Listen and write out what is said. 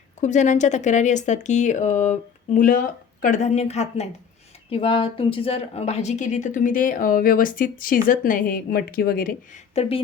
खूप जणांच्या तक्रारी असतात की मुलं कडधान्य खात नाहीत किंवा तुमची जर भाजी केली तर तुम्ही ते व्यवस्थित शिजत नाही हे मटकी वगैरे, तर.